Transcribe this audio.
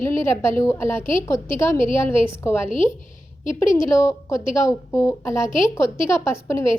వెల్లుల్లి రెబ్బలు అలాగే కొద్దిగా మిరియాలు వేసుకోవాలి. ఇప్పుడు ఇందులో కొద్దిగా ఉప్పు అలాగే కొద్దిగా పసుపుని.